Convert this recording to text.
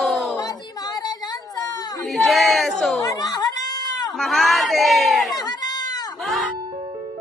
शिवाजी महाराजांचा विजय असो. हर महादेव. हर.